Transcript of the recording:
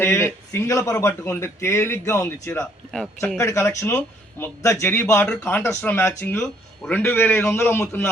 Single పొర పట్టుకుంటే తేలిగ్గా ఉంది చీర. చక్కటి కలెక్షన్, ముద్ద జరీ border, contrast matching. 2500 అమ్ముతున్నారు.